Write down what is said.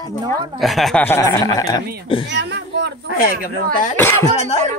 No, no. Es la misma que la mía. Se llama gordura. Hay que preguntar.